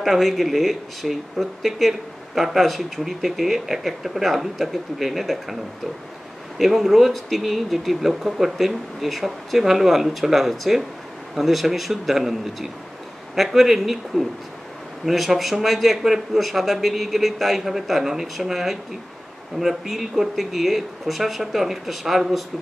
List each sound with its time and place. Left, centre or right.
0.0 s speech: centre
6.6 s speech: centre